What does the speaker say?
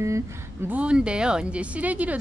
무인데요. 이제 시래기로.